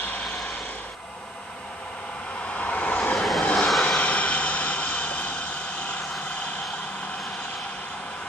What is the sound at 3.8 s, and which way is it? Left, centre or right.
Vehicle, left.